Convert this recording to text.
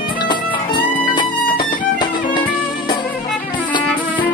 (no speech)